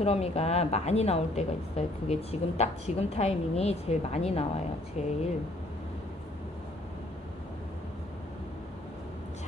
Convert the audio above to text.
지느러미가 많이 나올 때가 있어요. 그게 지금 딱 지금 타이밍이 제일 많이 나와요. 제일.